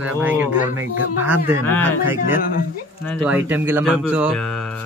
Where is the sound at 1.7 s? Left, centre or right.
Centre.